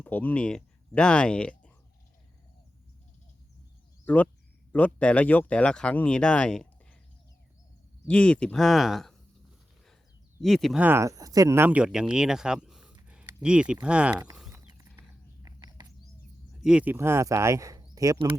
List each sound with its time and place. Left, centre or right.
0.0 s speech: centre
4.0 s speech: centre
8.0 s speech: centre
10.4 s speech: centre
14.7 s a sound: centre
16.6 s speech: centre